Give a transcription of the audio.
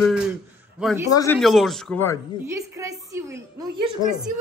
Вань, положи мне ложечку, Вань. Есть красивый. Ну, есть же красивый.